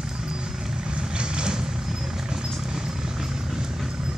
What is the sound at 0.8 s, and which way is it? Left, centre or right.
Vehicle, right.